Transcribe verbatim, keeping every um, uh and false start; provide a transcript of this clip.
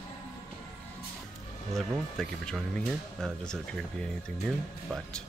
Well, everyone, thank you for joining me here. Uh, doesn't appear to be anything new, but.